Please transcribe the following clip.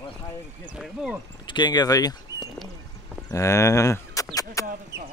Quem é aí? Ah.